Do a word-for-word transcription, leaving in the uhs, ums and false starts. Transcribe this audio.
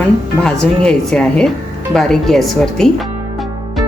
भाजून घ्यायचे आहेत बारीक गॅसवरती.